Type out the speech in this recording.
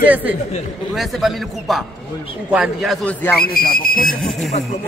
Tese munhu wese paMini Cooper uko handinyazoziva nezvako.